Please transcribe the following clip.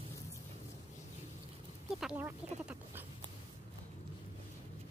พี่ตัดแล้วอะพี่ก็จะตัดอีก